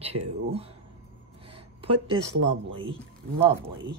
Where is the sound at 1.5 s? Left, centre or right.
Centre.